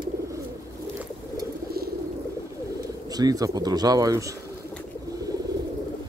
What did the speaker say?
Pszenica podrożała już.